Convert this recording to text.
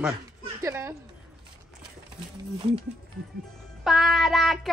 Para.